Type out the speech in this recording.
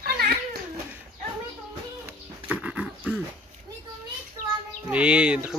เท่านั้น มีตรงนี้ มีตรงนี้ตัวนึง นี่ข้าง